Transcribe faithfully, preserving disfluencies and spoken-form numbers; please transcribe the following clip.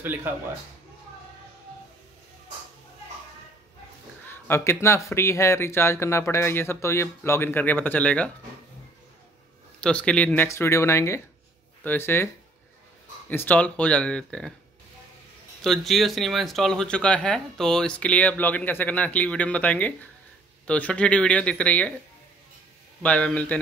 लिखा हुआ है। अब कितना फ्री है, रिचार्ज करना पड़ेगा, ये सब तो ये लॉगिन करके पता चलेगा। तो उसके लिए नेक्स्ट वीडियो बनाएंगे। तो इसे इंस्टॉल हो जाने देते हैं। तो जियो सिनेमा इंस्टॉल हो चुका है। तो इसके लिए अब लॉगिन कैसे करना है अगली वीडियो में बताएंगे। तो छोटी छोटी वीडियो देखते रहिए। बाय बाय, मिलते हैं।